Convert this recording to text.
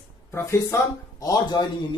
profession or joining in.